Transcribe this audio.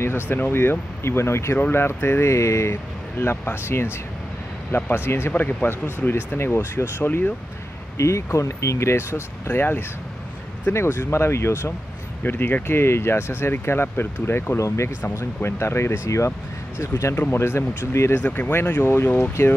A este nuevo video. Y bueno, hoy quiero hablarte de la paciencia. La paciencia para que puedas construir este negocio sólido y con ingresos reales. Este negocio es maravilloso y ahorita que ya se acerca la apertura de Colombia, que estamos en cuenta regresiva, se escuchan rumores de muchos líderes de que bueno, yo quiero